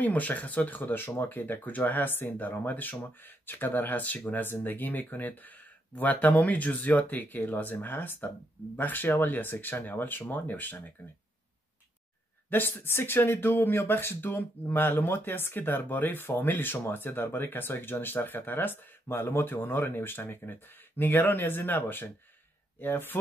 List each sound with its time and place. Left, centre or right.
0.0 s speech: left
12.4 s speech: left